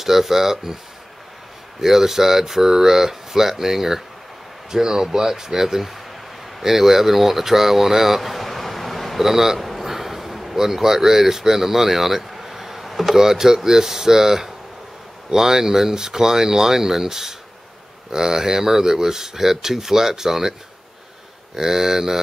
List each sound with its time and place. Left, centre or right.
0.0 s speech: centre
1.8 s speech: centre
8.2 s a sound: centre
9.2 s speech: centre
9.6 s speech: centre
21.5 s speech: centre